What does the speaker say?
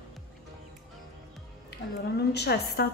Allora, non c'è stato.